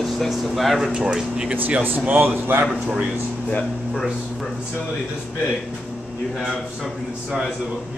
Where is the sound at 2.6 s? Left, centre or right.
Centre.